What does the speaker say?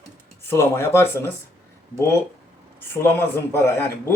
Sulama yaparsanız bu sulama zımpara, yani bu.